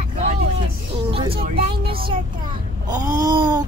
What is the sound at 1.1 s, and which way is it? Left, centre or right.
Speech, centre.